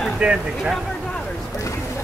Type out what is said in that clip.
Pretending, huh? We have our daughters.